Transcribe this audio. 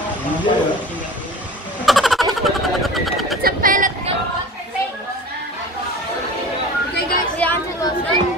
It's a pellet gun. Okay guys, Kuya Angelo.